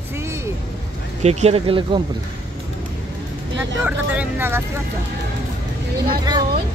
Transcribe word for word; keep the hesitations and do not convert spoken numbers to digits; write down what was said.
Sí. ¿Qué quiere que le compre? Una torta, trae una gaseosa.